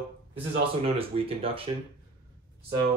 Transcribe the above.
This is also known as weak induction. So